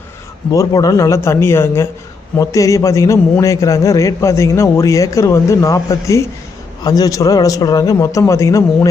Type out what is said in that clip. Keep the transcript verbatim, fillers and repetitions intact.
போர் போட்டாலும் நல்லா தண்ணி ஆகுங்க. மொத்த ஏரியா பார்த்தீங்கன்னா மூணு ஏக்கராங்க. ரேட் பார்த்தீங்கன்னா ஒரு ஏக்கர் வந்து நாற்பத்தி அஞ்சு லட்ச ரூபா விலை சொல்கிறாங்க. மொத்தம் பார்த்தீங்கன்னா மூணு.